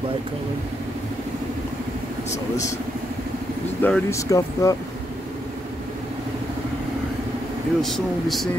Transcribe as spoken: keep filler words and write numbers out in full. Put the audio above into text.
Black color. So it's, it's dirty, scuffed up. You'll soon be seeing.